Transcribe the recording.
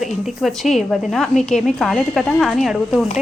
ఇంటికి వచ్చి వదిన మీకేమీ కాలేదు కదా అని అడుగుతూ ఉంటే.